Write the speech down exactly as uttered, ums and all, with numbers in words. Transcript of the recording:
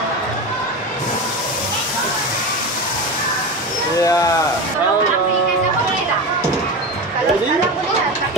Yeah. Ready?